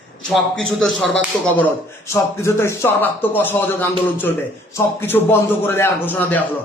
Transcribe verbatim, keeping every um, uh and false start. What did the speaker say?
সবকিছুতে সর্বাত্মক অবরোধ, সবকিছুতে সর্বাত্মক অসহযোগ আন্দোলন চলবে, সবকিছু বন্ধ করে দেওয়ার ঘোষণা দেওয়া হলো।